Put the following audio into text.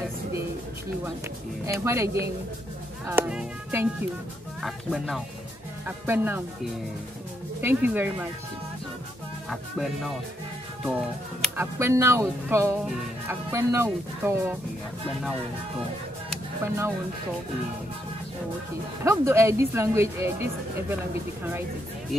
The Twi one. Yeah. And what again? Thank you. Akpe na wò. Akpe na wò. Yeah. Thank you very much. Akpe na wò tɔ. Akpe na wò tɔ. Yeah. Akpe na wò tɔ. Yeah. Akpe na wò ŋutɔ. Akpe na wò ŋutɔ. Yeah. Oh, okay. I hope this language, this Ewe language, you can write it.